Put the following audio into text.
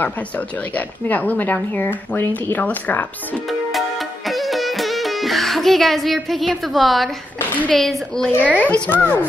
Our pesto, it's really good. We got Luma down here waiting to eat all the scraps. Okay guys, we are picking up the vlog a few days later. What's wrong?